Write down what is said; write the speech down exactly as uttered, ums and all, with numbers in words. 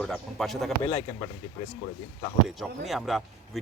রাখুন, পাশে থাকা বেল আইকন বাটনটি প্রেস করে দিন, তাহলে যখনই আমরা।